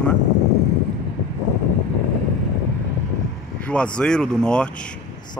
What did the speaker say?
Né? Juazeiro do Norte.